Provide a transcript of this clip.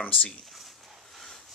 Seat.